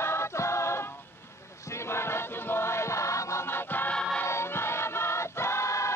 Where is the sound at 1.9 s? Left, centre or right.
Left.